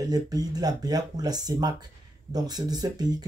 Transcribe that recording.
Les pays de la BEAC ou la CEMAC. Donc c'est de ces pays que